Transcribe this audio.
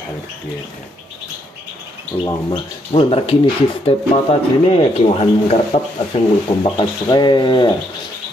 بحال هاد البياسات. اللهم المهم راه كاينين شي ستيباطات هنايا، كاين واحد المقرقط اش نقول لكم باقي صغير.